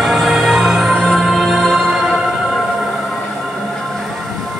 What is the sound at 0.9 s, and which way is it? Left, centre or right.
Music, centre.